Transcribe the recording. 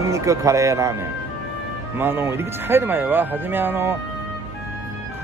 ニンニクカレーラーメン。まあ、入り口入る前は初め。